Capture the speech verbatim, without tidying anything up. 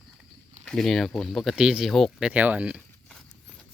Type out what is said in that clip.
อยู่นี่นะพุ่นปกติสิหกได้แถวอัน